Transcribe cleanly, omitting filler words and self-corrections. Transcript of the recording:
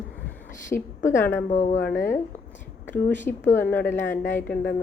Ship കാണാൻ പോവുകയാണ്. Cruise ship വന്നവിടെ ലാൻഡായിട്ടുണ്ടെന്ന്.